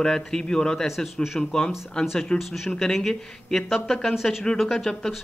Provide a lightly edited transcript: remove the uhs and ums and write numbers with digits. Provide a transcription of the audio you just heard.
रहा है, 3 भी हो रहा होता है, ऐसे सोल्यूशन को हम अनसैचुरेटेड सोल्यूशन करेंगे। ये तब तक अनसैचुरेटेड होगा जब तक।